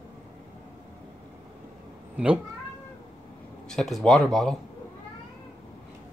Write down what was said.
Nope. Except his water bottle.